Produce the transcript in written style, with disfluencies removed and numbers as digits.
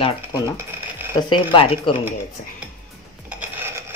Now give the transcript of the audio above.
लाटतो ना तसे हे बारीक करून घ्यायचं आहे.